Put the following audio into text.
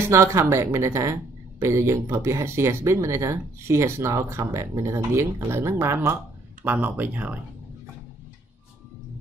Now come back មានន័យថាពេលយើងប្រើពាក្យ she has been មានន័យថា she has now come back មានន័យថានាងឥឡូវហ្នឹងបានមកវិញហើយ។